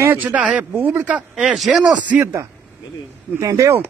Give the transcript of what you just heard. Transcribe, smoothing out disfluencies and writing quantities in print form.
Presidente da República é genocida. Beleza. Entendeu?